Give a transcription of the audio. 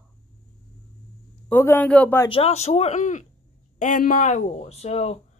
We're going to go by Josh Horton and my rules. So,